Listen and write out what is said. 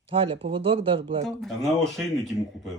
Галя, поводок даш Блеку. Добре. А вона ошейник йому купила.